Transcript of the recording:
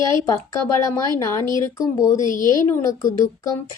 பக்கபலமாய் நான் இருக்கும் போது ஏன் உனக்கு துக்கம்?